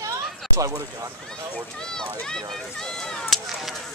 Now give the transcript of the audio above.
So I would have gone from a 4 to 5 PR to.